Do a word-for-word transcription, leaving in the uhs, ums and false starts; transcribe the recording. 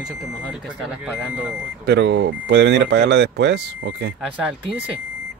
Dicho que mejor que estarlas pagando. Pero ¿puede venir a pagarla después o qué? Hasta el quince.